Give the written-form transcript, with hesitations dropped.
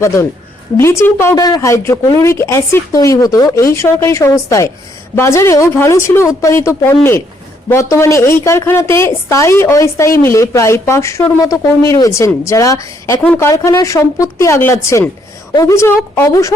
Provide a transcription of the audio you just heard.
উৎপাদন। Bleaching powder, hydrochloric acid তৈরি হতো এই সরকারি সংস্থায়। বাজারেও ভালো ছিল উৎপাদিত পণ্যের। বর্তমানে এই কারখানাতে স্থায়ী অস্থায়ী মিলে প্রায় 500-র মতো কর্মী রয়েছেন, যারা এখন কারখানার সম্পত্তি আগলাচ্ছেন। অভিযোগ, অবসর।